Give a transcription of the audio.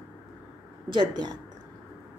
जद्यात्।